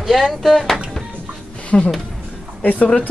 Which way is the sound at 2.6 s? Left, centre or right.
Left.